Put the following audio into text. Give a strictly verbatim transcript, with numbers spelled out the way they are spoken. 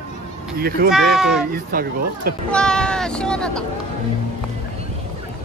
이게 그건데, 그 인스타 그거. 와, 시원하다.